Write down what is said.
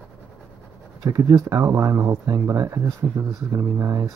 Which I could just outline the whole thing, but I just think that this is going to be nice.